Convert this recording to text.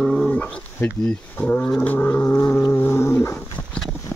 Heidi.